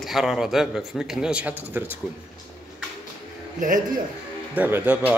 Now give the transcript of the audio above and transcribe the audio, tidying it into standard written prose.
الحرارة دابا في مكناس شحال تقدر تكون؟ العادية دابا.